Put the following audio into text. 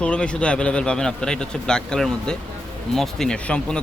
শোরুমে শুধু অ্যাভেলেবেল পাবেন আপনারা। এটা হচ্ছে ব্ল্যাক কালারের মধ্যে মসলিনের সম্পূর্ণ।